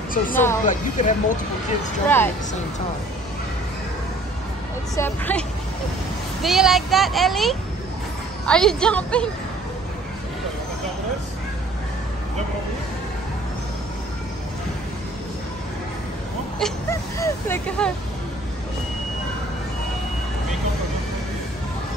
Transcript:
So No. Like you could have multiple kids jumping at the same time. It's separate. Do you like that, Ellie? Are you jumping? Jump this? Jump over here. Look at her.